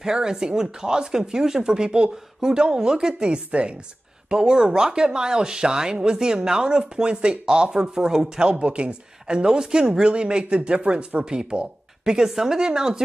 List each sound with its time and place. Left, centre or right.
0.0 s speech: centre